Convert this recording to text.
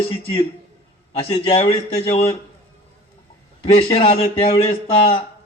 चिर असे ज्यावेळेस त्याच्यावर प्रेशर आलं त्यावेळेस.